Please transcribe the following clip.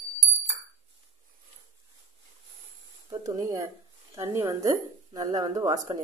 இப்போ துணி தண்ணி வந்து நல்லா வந்து வாஷ் பண்ணி.